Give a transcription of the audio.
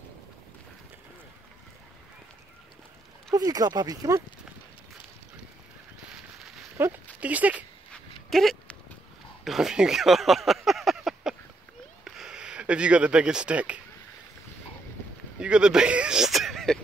What have you got, puppy? Come on. Come on, get your stick. Get it. What have you got? Have you got the biggest stick? You got the biggest stick.